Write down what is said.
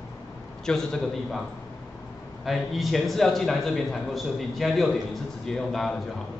就是这个地方。哎，以前是要进来这边才能够设定，现在6.0是直接用拉的就好了。